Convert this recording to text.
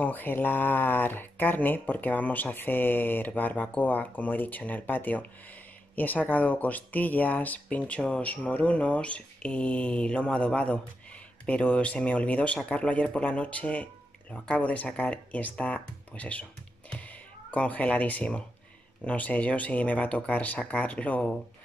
Congelar carne porque vamos a hacer barbacoa, como he dicho, en el patio. Y he sacado costillas, pinchos morunos y lomo adobado, pero se me olvidó sacarlo ayer por la noche, lo acabo de sacar y está, pues eso, congeladísimo. No sé yo si me va a tocar sacarlo.